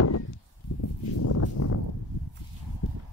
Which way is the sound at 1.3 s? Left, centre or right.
Left.